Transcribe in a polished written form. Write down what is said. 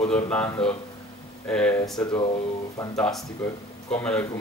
D'Orlando è stato fantastico, come